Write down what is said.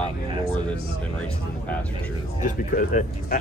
More than races in the past for sure. Just because.